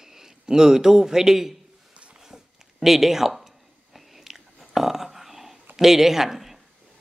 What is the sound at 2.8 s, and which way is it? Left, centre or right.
Chewing, centre.